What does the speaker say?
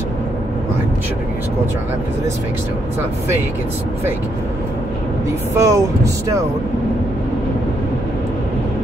Well, I shouldn't have used quotes around that because it is fake stone. It's not fake, it's fake. The faux stone.